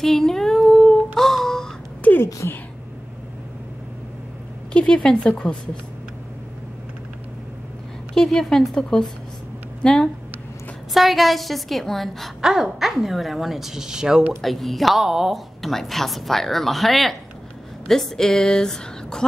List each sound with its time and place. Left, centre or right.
0.0 s female singing: centre
2.0 s a sound: left
4.7 s a woman's voice: centre
8.1 s a woman's voice: centre
10.9 s a woman's voice: centre
12.4 s a woman's voice: centre
14.4 s a woman's voice: centre